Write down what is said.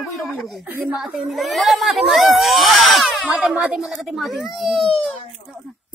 ये माते नहीं लगी, माते माते माते माते माते माते।